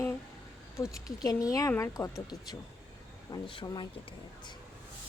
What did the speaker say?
পুচকিকে নিয়ে আমার কত কিছু মানে সময় কেটে যাচ্ছে।